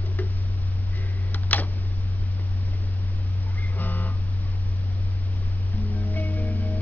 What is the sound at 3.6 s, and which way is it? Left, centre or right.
Music, left.